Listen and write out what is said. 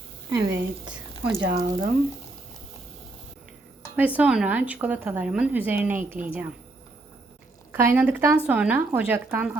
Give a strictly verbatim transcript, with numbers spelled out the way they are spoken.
Evet, ocağa aldım. Ve sonra çikolatalarımın üzerine ekleyeceğim. Kaynadıktan sonra ocaktan